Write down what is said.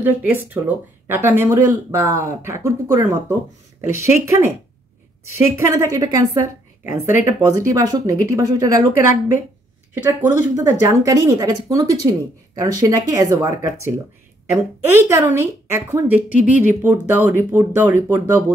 Test হলো tata Memorial বা ঠাকুরপুকুরের মতো, তাহলে সেইখানে থাকে এটা ক্যান্সার, এটা পজিটিভ আসুক নেগেটিভ আসুক, এটা লোকে রাখবে, সেটার কোনো কিছু তার জানকারি নেই, তার কাছে কোনো কিছু নেই, কারণ সে নাকি as a worker ছিল। এবং এই কারণেই এখন যে টিবি রিপোর্ট দাও, রিপোর্ট দাও, রিপোর্ট দাও।